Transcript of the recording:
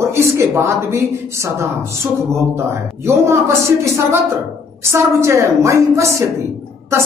और इसके बाद भी सदा सुख भोगता है। यो मां पश्यति सर्वत्र सर्व च मयि पश्यति।